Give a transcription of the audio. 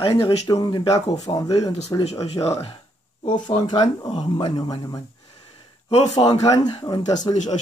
Eine Richtung den Berg hochfahren will und das will ich euch ja hochfahren kann. Oh Mann, oh Mann, oh Mann. Hochfahren kann und das will ich euch.